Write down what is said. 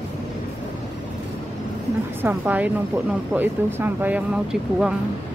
Nah, sampah numpuk-numpuk itu sampah yang mau dibuang.